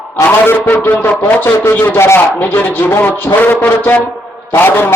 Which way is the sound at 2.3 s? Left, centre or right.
Left.